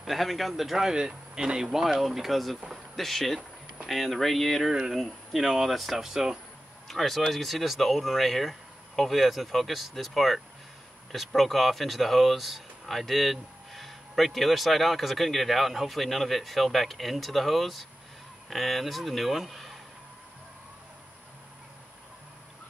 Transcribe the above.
And I haven't gotten to drive it in a while because of this shit and the radiator and, you know, all that stuff. So, alright, so as you can see, this is the old one right here. Hopefully that's in focus. This part just broke off into the hose. I did break the other side out because I couldn't get it out, and hopefully none of it fell back into the hose. And this is the new one.